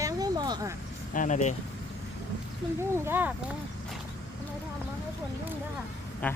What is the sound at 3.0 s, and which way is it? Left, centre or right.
Speech, centre.